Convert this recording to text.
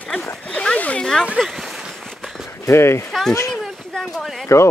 I'm going out. Okay. Tell me when you move because I'm going in. Go.